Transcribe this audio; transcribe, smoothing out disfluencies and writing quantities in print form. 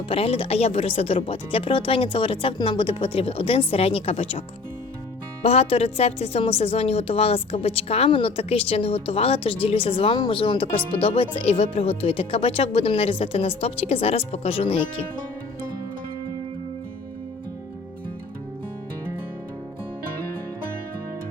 Перегляду, а я беруся до роботи. Для приготування цього рецепту нам буде потрібен один середній кабачок. Багато рецептів в цьому сезоні готувала з кабачками, але такий ще не готувала, тож ділюся з вами, можливо, вам також сподобається і ви приготуєте. Кабачок будемо нарізати на стовпчики, зараз покажу на які.